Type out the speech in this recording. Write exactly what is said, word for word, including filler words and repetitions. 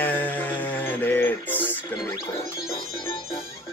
And it's gonna be a quick.